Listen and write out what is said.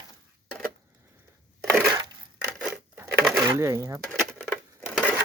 แซะไปเรื่อยๆอย่างนี้ครับ